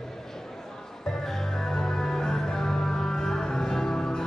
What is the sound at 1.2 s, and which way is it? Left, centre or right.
Music, centre.